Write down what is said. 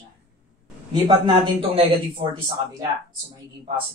Lipat natin tong negative 40 sa kabila. So, magiging positive.